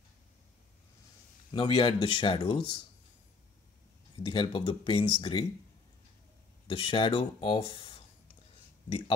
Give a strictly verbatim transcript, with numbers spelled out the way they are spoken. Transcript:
Now we add the shadows with the help of the Payne's Grey. The shadow of the